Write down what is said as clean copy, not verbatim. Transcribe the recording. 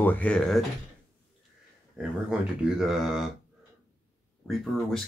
Go ahead and we're going to do the Reaper Whiskey.